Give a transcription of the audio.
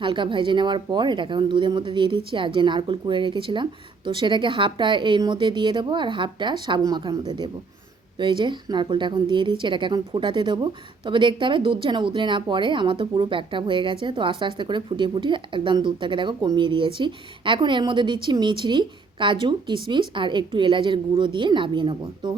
হালকা ভেজে নেওয়ার পর এটাকে এখন দুধের মধ্যে দিয়ে দিচ্ছি। আর যে নারকোল কুড়ে রেখেছিলাম তো সেটাকে হাফটা এর মধ্যে দিয়ে দেবো আর হাফটা সাবু মাখার মধ্যে দেবো। তো এই যে নারকোলটা এখন দিয়ে দিচ্ছি, এটাকে এখন ফোটাতে দেবো। তবে দেখতে হবে দুধ যেন উতলে না পড়ে, আমার তো পুরো প্যাকটা হয়ে গেছে। তো আস্তে আস্তে করে ফুটিয়ে ফুটিয়ে একদম দুধটাকে দেখো কমিয়ে দিয়েছি। এখন এর মধ্যে দিচ্ছি মিছরি, কাজু, কিশমিশ আর একটু এলাচের গুঁড়ো দিয়ে নামিয়ে নেবো। তো।